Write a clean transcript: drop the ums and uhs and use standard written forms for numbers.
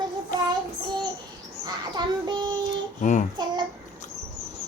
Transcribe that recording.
தம்பி. ம். செல்ல.